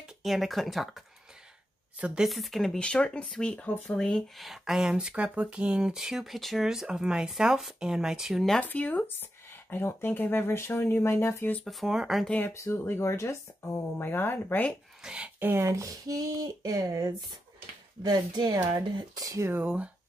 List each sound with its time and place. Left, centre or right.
0.2 s speech: centre
2.0 s speech: centre
2.2 s speech: centre
4.4 s speech: centre
8.5 s speech: centre
11.6 s speech: centre
12.4 s speech: left
14.0 s speech: left
15.0 s speech: centre
15.3 s a sound: right
15.6 s speech: right
18.0 s a woman's voice: right
18.9 s speech: right
19.6 s speech: centre